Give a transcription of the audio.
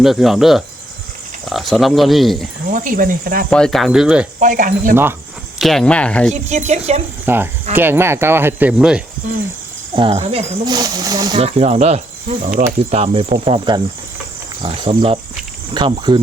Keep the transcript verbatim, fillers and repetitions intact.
เด้อพี่น้องเด้ออ่าสำหรับก็นี่ เอาว่าพี่บันนี้กระดาษ ปล่อยกลางดึกเลย ปล่อยกลางนึกเลย เนาะแกล้งมากให้ ขีดขีดเขียนเขียน อ่าแกล้งมากก็ว่าให้เต็มเลย อืม อ่า เอาแม่เอามือเอายำ เด้อพี่น้องเด้อเรารอติดตามไปพร้อมๆกันอ่าสำหรับค่ำคืน